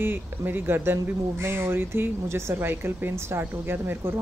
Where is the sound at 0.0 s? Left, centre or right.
Right.